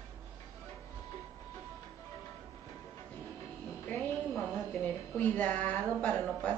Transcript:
Ok, vamos a tener cuidado para no pasar.